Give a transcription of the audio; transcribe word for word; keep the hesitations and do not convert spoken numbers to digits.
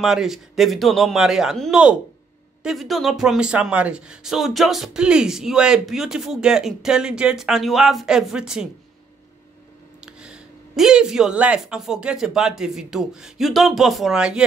Marriage, Davido not marry her. No, Davido not promise her marriage. So just please, you are a beautiful girl, intelligent, and you have everything. Live your life and forget about Davido. You don't born for her.